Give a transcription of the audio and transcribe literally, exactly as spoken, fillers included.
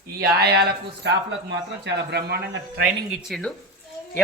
ఈ ఆయాలకు, స్టాఫ్లకు మాత్రం చాలా బ్రహ్మాండంగా ట్రైనింగ్ ఇచ్చిండు.